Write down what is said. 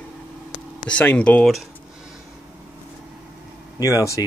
The same board, new LCD.